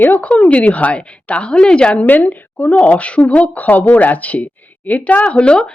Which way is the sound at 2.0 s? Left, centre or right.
Left.